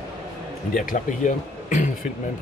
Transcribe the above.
In der Klappe hier finden wir im